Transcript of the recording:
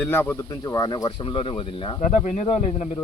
వదిలినా పొద్దుటి నుంచి వానే వర్షంలోనే వదిలినా. దాదాపు ఎన్ని రోజులు అయింది మీరు?